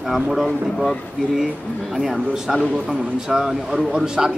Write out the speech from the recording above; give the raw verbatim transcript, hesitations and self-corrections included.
Model Deepak गिरी, अनि हाम्रो सालु गौतम हुनुहुन्छ, अनि अरू अरू साथी।